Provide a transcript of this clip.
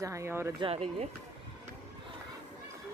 जहाँ ये औरत जा रही है।